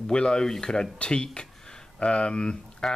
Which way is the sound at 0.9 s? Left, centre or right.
Left.